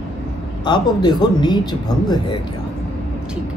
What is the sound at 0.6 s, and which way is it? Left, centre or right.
A man's voice, centre.